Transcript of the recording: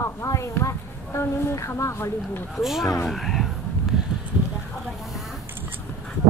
บอกพ่อเองว่าตรงนี้มีคำว่าฮอลลีวูดด้วย ใช่ จะเข้าไปแล้วนะ